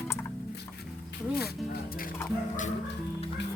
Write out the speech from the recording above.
Ruma.